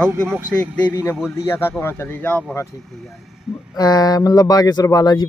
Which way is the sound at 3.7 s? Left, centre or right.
Left.